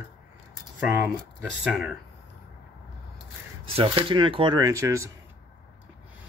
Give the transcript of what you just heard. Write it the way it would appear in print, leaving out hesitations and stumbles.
From the center. So 15 1/4 inches.